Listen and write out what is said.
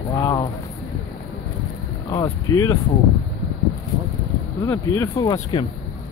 Wow. Oh, it's beautiful. Isn't it beautiful, Aşkım?